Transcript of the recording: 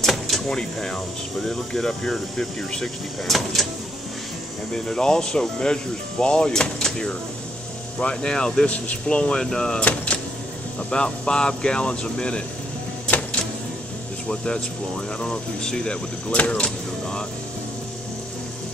20 pounds, but it'll get up here to 50 or 60 pounds. And then it also measures volume here. Right now, this is flowing about 5 gallons a minute is what that's flowing. I don't know if you can see that with the glare on it or not.